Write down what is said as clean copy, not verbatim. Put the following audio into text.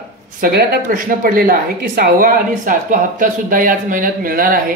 सगळ्यांना प्रश्न पडलेला आहे की सहावा आणि सातवा हप्ता सुद्धा याच महिन्यात मिळणार आहे.